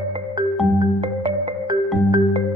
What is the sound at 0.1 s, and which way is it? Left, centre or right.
Music, centre.